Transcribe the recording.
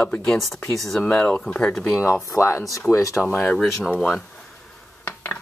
Up against the pieces of metal compared to being all flat and squished on my original one.